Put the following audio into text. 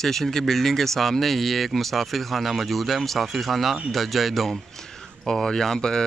Station की building के सामने ही एक मुसाफिर खाना मौजूद है, मुसाफिर खाना दर्जा दोम। और यहाँ पर।